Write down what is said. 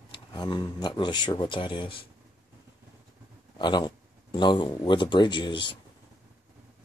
I'm not really sure what that is. I don't know where the bridge is.